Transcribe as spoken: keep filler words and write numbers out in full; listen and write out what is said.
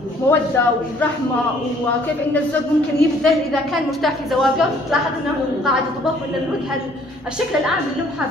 مودة ورحمة، وكيف إن الزوج ممكن يبذل إذا كان مرتاح في زواجه. تلاحظ أنه قاعد يطبخ، وأن الوجه الشكل العام للوحة.